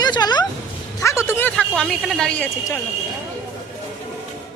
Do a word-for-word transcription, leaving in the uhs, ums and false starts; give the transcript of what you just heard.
চলো, থাকো, তুমিও থাকো, আমি এখানে দাঁড়িয়ে আছি, চলো।